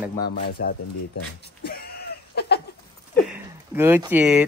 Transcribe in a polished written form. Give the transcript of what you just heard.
Nagmamahal sa atin dito. Gucci.